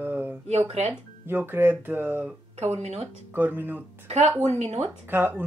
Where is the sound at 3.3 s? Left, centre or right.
Right.